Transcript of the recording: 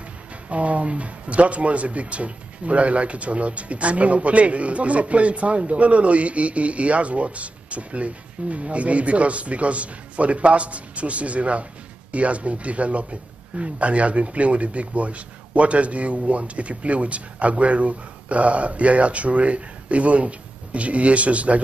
Dortmund is a big team, whether you like it or not. It's an And he will play. opportunity. It's a Talking about playing time, though. No. He has what to play. Has what it Because for the past 2 seasons now, he has been developing and he has been playing with the big boys. What else do you want if you play with Aguero, Yaya Toure, even Jesus? Like.